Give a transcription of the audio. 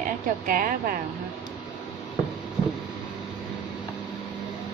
Cho cá vào ha.